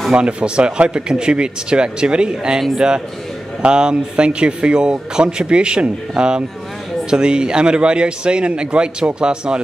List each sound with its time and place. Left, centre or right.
0.1 s speech: right
3.6 s speech: centre